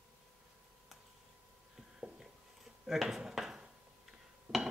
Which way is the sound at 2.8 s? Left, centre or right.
Centre.